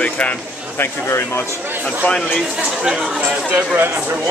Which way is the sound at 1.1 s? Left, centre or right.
Left.